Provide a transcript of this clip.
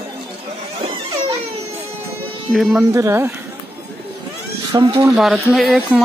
ये मंदिर है संपूर्ण भारत में एक।